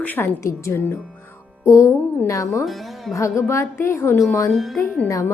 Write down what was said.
শান্তির জন্য। ওং নম ভগবতে হনুমন্তে নমঃ।